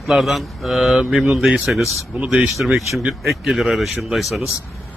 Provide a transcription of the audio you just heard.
Şartlardan memnun değilseniz, bunu değiştirmek için bir ek gelir arayışındaysanız.